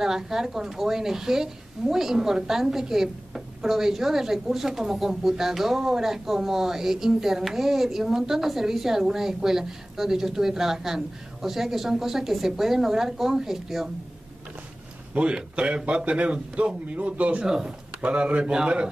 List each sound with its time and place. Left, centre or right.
0.0 s speech: centre
15.1 s a man's voice: right